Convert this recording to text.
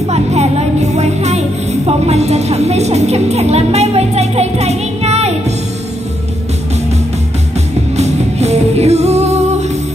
บาดแผลรอยนิ้วไว้ให้ เพราะมันจะทำให้ฉันเข้มแข็งและไม่ไว้ใจใครๆง่ายๆ Hey you.